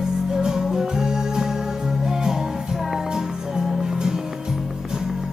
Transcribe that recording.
The world in front of me.